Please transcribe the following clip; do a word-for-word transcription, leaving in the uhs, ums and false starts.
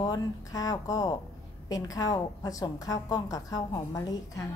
อนข้าวก็เป็นข้าวผสมข้าวกล้องกับข้าวหอมมะลิค่ะ